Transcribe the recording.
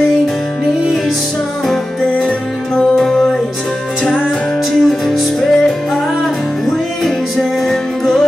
Need something more. It's time to spread our wings and go.